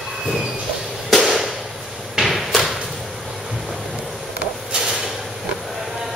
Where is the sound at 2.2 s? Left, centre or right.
Centre.